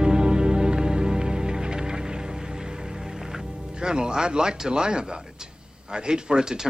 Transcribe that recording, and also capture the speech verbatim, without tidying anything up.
Colonel, I'd like to lie about it. I'd hate for it to turn.